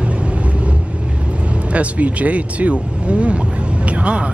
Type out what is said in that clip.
SVJ too. Oh my god.